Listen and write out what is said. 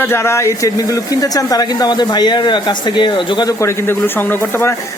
যারা এই ট্রেডমিলগুলো কিনতে চান তারা কিন্তু আমাদের ভাইয়ার কাছ থেকে যোগাযোগ করে কিন্তু এগুলো সংগ্রহ করতে পারেন।